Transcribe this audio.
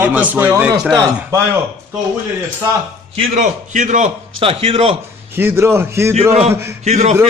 Ima svoj vek trajanja. Bajo, to ulje je šta? Hidro, šta hidro? Hidro.